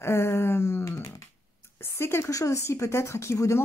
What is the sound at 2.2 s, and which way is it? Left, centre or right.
Speech, left.